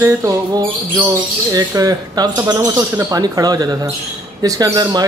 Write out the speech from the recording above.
तो वो जो एक टब सा बना हुआ था उसके अंदर पानी खड़ा हो जाता था, जिसके अंदर।